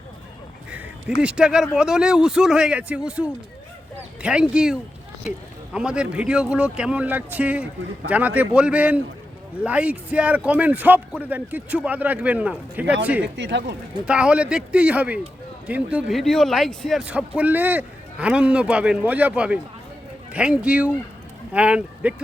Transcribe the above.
30 টাকার বদলে উসুল হয়ে গেছে, উসুল। Thank you. আমাদের ভিডিওগুলো কেমন লাগছে জানাতে বলবেন, like, share, comment সব করে দেন, কিচ্ছু বাদ রাখবেন না, ঠিক আছে? দেখতেই থাকুন। তাহলে দেখতেই হবে, কিন্তু video like, share সব করলে আনন্দ পাবেন, মজা পাবেন। Thank you and দেখতে।